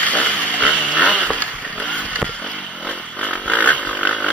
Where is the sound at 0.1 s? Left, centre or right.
Left.